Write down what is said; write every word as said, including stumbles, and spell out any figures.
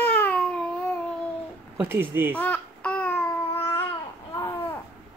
What is this?